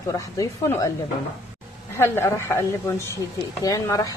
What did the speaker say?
ورح اضيفهم واقلبهم. هلا راح اقلبهم شي دقيقتين، ما راح.